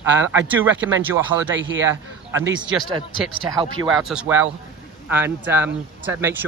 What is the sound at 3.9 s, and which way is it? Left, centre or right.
Speech, centre.